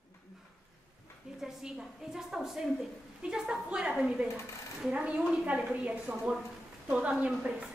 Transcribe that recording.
Ella es ida, ella está ausente, ella está fuera de mi vera. Era mi única alegría y su amor, toda mi empresa.